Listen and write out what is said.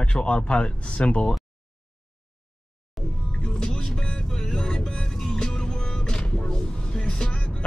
Actual autopilot symbol.